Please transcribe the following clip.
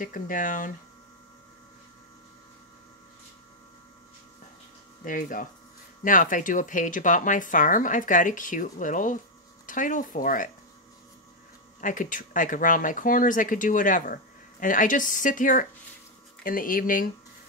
Stick them down. There you go. Now, if I do a page about my farm, I've got a cute little title for it. I could round my corners. I could do whatever. And I just sit here in the evening.